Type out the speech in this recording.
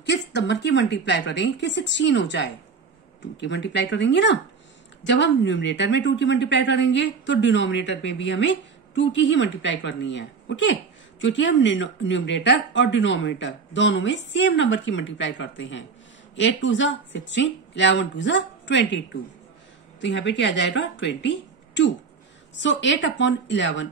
किस नंबर की मल्टीप्लाई करें कि 16 हो जाए? 2 की मल्टीप्लाई करेंगे ना। जब हम न्यूमरेटर में 2 की मल्टीप्लाई करेंगे तो डिनोमिनेटर में भी हमें 2 की ही मल्टीप्लाई करनी है। ओके, क्योंकि हम न्यूमरेटर और डिनोमिनेटर दोनों में सेम नंबर की मल्टीप्लाई करते हैं। 8 2 ज़ा 16, 11 2 ज़ा 22, तो यहाँ पे क्या आ जाएगा 22। सो 8 अपॉन 11।